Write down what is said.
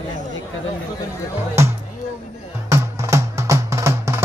(no speech)